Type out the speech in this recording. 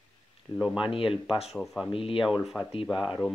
Lomani El Paso, familia olfativa.